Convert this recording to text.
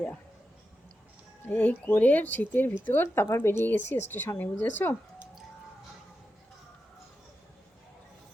এই করে শীতের ভিতর তারপর বেরিয়ে গেছি স্টেশনে, বুঝেছো?